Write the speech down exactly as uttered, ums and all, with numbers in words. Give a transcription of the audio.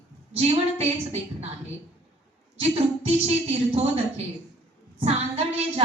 जीवन तेच देखणं आहे. जी तृप्तीची तीर्थोदके चांदणे.